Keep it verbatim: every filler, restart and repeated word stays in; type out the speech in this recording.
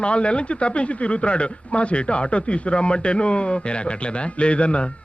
నాలుగు నెలల నుంచి తప్పించి తిరుగుతున్నాడు. మా సేటు ఆటో తీసుకురమ్మంటేను. ఏరా, కట్టలేదా? లేదన్నా.